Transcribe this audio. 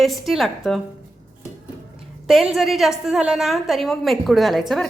Tasty लागतं. तेल जरी जास्त झालं ना तरी मग मेथकूट घालायचं बरं.